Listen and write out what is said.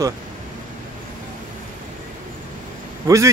Вызовите.